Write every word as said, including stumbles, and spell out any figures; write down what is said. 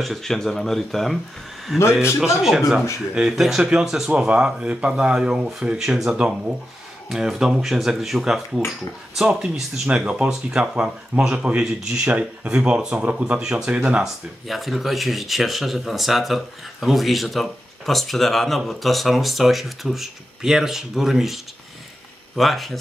Jest księdzem emerytem. No i Proszę księdza, się. Te krzepiące słowa padają w księdza domu, w domu księdza Gryciuka w Tłuszczu. Co optymistycznego polski kapłan może powiedzieć dzisiaj wyborcom w roku dwa tysiące jedenastym? Ja tylko się cieszę, że pan senator mówi, że to posprzedawano, bo to samo stało się w Tłuszczu. Pierwszy burmistrz właśnie.